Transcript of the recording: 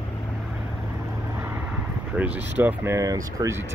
Crazy stuff, man. It's crazy.